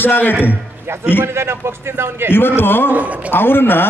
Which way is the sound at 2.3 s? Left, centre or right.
Left.